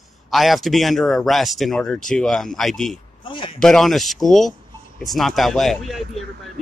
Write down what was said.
I have to be under arrest in order to ID. Oh, yeah. But on a school, it's not that way. We ID everybody.